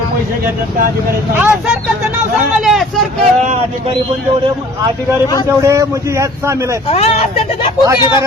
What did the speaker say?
पैसे घेतात का अधिकारी? हा, सरकारचं नाव सांगाले सरकार. अधिकारी पण तेवढे म्हणजे यात सामील आहेत. हा, असतं तर दाखवू द्या. अधिकारी.